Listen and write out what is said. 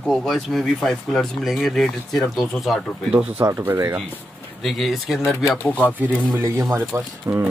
होगा, इसमें भी 5 कलर्स मिलेंगे। रेट सिर्फ 260 रुपये। 260 रुपये रहेगा। देखिए इसके अंदर भी आपको काफी रेंज मिलेगी हमारे पास।